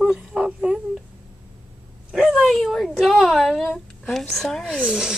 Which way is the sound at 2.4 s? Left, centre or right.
Centre.